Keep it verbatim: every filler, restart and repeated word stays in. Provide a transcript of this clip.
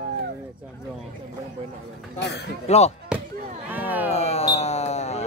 Loh. Ah.